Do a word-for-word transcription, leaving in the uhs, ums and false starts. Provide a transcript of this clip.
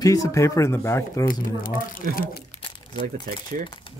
Piece of paper in the back throws me off. Is it like the texture?